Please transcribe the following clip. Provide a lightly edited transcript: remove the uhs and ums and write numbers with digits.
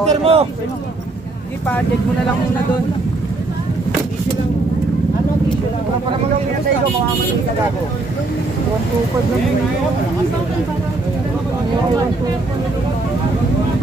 Mo. Sige, pa-check mo na lang muna doon. Tissue lang. Ano tissue lang? Wala pa naman pinatay ko, mamamatay ka gago. 125 lang yun.